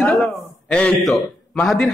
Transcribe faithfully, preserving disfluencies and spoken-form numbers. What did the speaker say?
এই তো মাহাদির।